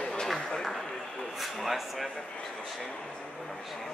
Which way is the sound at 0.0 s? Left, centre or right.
Centre.